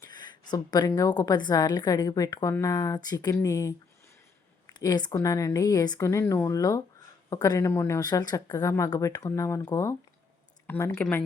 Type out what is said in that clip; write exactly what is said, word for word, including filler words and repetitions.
శుభ్రంగా ఒక పదిసార్లు కడిగి పెట్టుకున్న చికెన్ని వేసుకున్నానండి. వేసుకుని నూనెలో ఒక రెండు మూడు నిమిషాలు చక్కగా మగ్గబెట్టుకున్నాం అనుకో, మనకి మంచి.